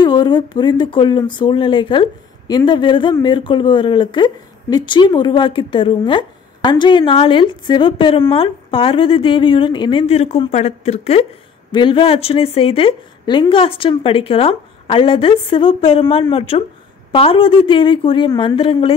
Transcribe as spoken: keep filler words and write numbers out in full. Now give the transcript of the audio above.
ஒருவர் புரிந்து கொள்ளும் சூழ்நிலைகள் இந்த விரதம் மேற்கொள்பவர்களுக்கு நிச்சயம் உருவாக்கி தருங்க. அன்றைய நாளில் சிவபெருமான் பார்வதி தேவியுடன் இணைந்திருக்கும் படத்திற்கு வில்வ அர்ச்சனை செய்து லிங்காஷ்டம் படிக்கலாம். அல்லது சிவபெருமான் மற்றும் பார்வதி தேவிக்குரிய மந்திரங்களை